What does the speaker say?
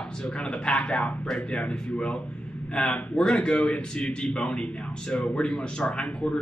So kind of the pack out breakdown, if you will. We're gonna go into deboning now. So where do you want to start? Hindquarter,